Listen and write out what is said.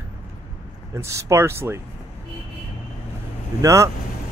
And sparsely. Do not.